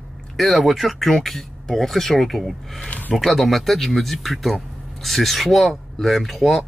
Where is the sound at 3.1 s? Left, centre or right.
Centre.